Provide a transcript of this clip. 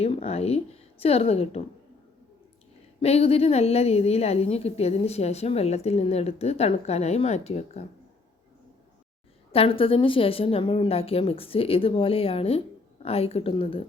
ആയി ചേർന്ന് കിട്ടും. മെഴുകുതിരി നല്ല രീതിയിൽ അലിഞ്ഞു കിട്ടിയതിന് ശേഷം വെള്ളത്തിൽ നിന്നെടുത്ത് തണുക്കാനായി മാറ്റിവെക്കാം. തണുത്തതിന് ശേഷം നമ്മൾ ഉണ്ടാക്കിയ മിക്സ് ഇതുപോലെയാണ് ആയി കിട്ടുന്നത്.